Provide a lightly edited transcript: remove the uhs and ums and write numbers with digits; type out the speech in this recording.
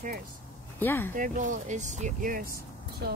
Hers. Yeah. Third bowl is yours. So.